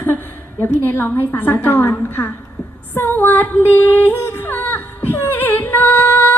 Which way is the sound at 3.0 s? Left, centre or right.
Left.